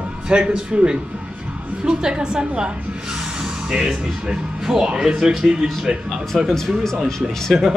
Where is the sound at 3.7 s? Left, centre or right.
Centre.